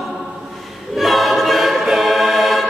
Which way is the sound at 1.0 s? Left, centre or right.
Centre.